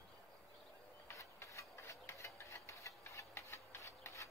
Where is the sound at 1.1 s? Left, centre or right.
Left.